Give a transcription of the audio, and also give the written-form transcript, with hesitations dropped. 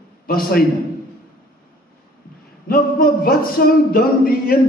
Was syne. Nou, maar wat sou dan die een